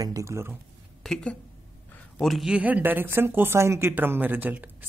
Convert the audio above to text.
Perpendicular हो, ठीक है। और ये है डायरेक्शन कोसाइन की टर्म में रिजल्ट।